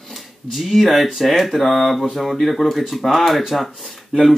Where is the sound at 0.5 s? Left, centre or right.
Centre.